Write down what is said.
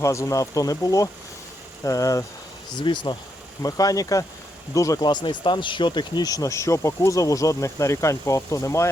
Газу на авто не було. Звісно, механіка. Дуже класний стан, що технічно, що по кузову, жодних нарікань по авто немає.